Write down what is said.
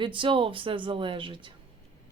Від цього все залежить.